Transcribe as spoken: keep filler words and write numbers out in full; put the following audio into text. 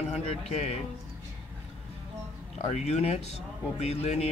hundred K, our units will be linear.